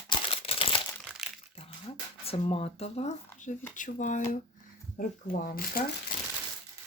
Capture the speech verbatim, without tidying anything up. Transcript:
Так, це матова, вже відчуваю. Рекламка.